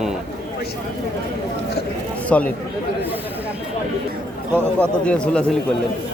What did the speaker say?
Solid. কত দিয়ে ঝুলাঝুলি করলেন?